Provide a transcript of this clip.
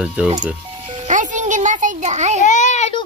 আচ্ছা, ওকে। I single much.